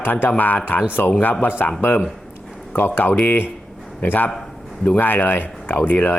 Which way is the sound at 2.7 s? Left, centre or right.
Left.